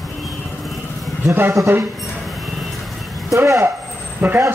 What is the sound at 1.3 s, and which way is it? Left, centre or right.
Speech, right.